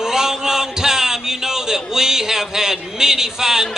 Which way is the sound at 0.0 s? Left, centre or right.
Centre.